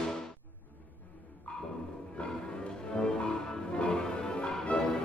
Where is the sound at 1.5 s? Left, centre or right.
Left.